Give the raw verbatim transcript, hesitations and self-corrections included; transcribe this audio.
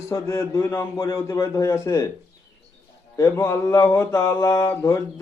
পরিচ্ছদের দুই নম্বরে অতিবাহিত হইয়াছে এবং আল্লাহ তাআলা ধৈর্য।